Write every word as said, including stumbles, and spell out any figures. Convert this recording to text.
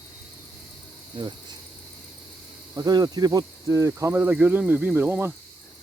Evet. Arkadaşlar tripod e, kamerada görünüyor mu bilmiyorum ama.